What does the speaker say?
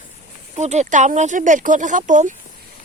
ผู้ติดตามเรา11คนนะครับผม